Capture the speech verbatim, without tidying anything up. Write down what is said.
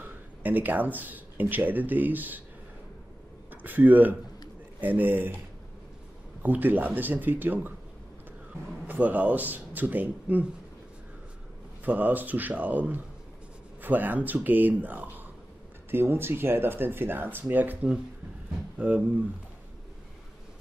Eine ganz entscheidende ist für eine gute Landesentwicklung, vorauszudenken, vorauszuschauen, voranzugehen auch. Die Unsicherheit auf den Finanzmärkten ähm,